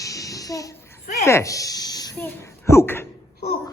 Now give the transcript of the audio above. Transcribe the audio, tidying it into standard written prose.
Fish. Fish. Hook. Hook.